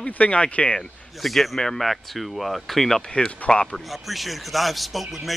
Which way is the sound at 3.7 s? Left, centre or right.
Centre.